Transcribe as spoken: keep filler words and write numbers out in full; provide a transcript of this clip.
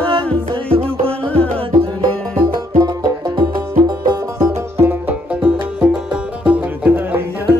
زيد.